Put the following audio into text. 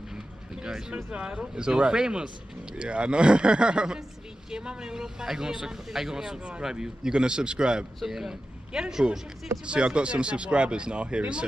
The guys, It's alright. Famous. Yeah, I know. I gonna subscribe you. You're gonna subscribe? Yeah. Cool. See, I've got some subscribers now here in